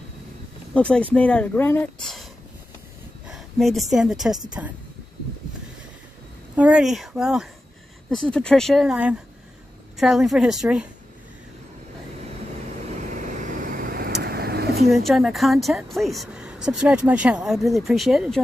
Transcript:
Looks like it's made out of granite, made to stand the test of time. Alrighty, well, this is Patricia, and I'm traveling for history. If you enjoy my content, please subscribe to my channel. I would really appreciate it.